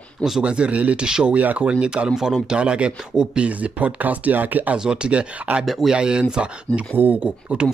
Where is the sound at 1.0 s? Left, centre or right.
Centre.